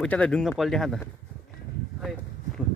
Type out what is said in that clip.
उता त ढुङ्गा पल्टिया त।